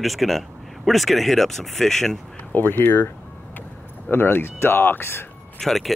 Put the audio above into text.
We're just gonna hit up some fishing over here under these docks. Try to catch.